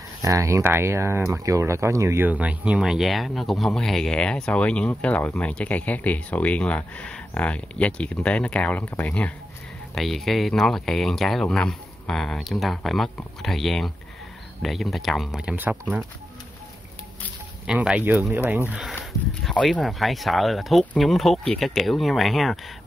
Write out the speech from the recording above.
Hiện tại mặc dù là có nhiều vườn rồi nhưng mà giá nó cũng không có hề rẻ so với những cái loại mà trái cây khác, thì sầu riêng là giá trị kinh tế nó cao lắm các bạn ha. Tại vì cái nó là cây ăn trái lâu năm mà chúng ta phải mất một thời gian để chúng ta trồng và chăm sóc nó. Ăn tại vườn thì các bạn khỏi mà phải sợ là thuốc nhúng thuốc gì các kiểu nha các bạn ha.